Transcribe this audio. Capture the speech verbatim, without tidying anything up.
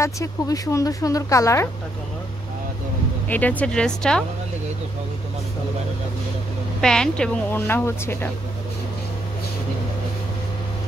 আছে খুবই সুন্দর সুন্দর কালার। এটা হচ্ছে ড্রেসটা, প্যান্ট এবং ওড়না হচ্ছে এটা।